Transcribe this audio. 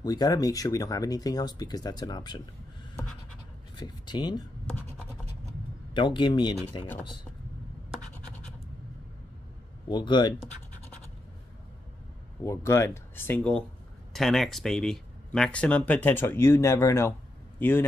We got to make sure we don't have anything else because that's an option. 15. Don't give me anything else. We're good. We're good. Single 10x, baby. Maximum potential. You never know. You